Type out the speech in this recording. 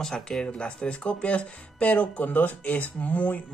A querer las tres copias, pero con dos es muy